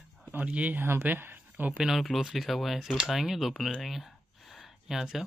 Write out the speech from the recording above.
और ये यहाँ पे ओपन और क्लोज लिखा हुआ है, इसे उठाएंगे तो ओपन हो जाएंगे। यहाँ से आप।